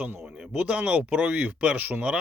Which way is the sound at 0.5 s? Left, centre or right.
Right.